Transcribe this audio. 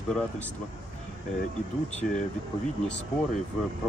Збирательства. Ідуть відповідні спори в.